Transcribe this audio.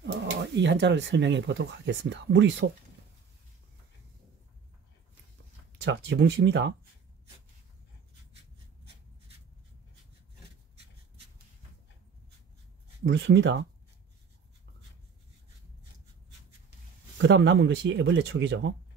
이 한자를 설명해 보도록 하겠습니다. 무리속. 자, 지붕시입니다. 물수입니다. 그 다음 남은 것이 애벌레 촉이죠.